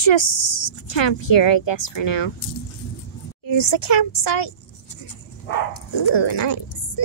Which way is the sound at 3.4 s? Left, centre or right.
Left.